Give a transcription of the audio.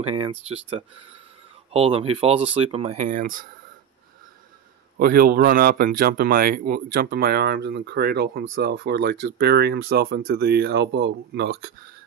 Hands just to hold him. He falls asleep in my hands. Or he'll run up and jump in my arms and then cradle himself, or like just bury himself into the elbow nook.